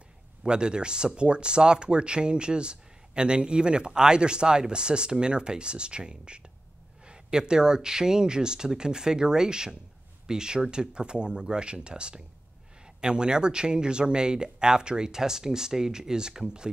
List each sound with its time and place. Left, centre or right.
0.4 s speech: centre